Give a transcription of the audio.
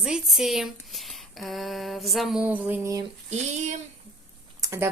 Позиції в замовленні. І